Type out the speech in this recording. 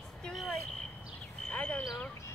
Do like, I don't know.